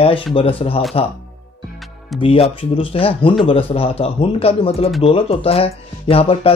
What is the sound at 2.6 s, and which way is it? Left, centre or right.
Speech, left.